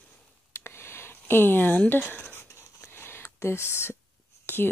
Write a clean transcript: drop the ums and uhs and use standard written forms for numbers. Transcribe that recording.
And this cute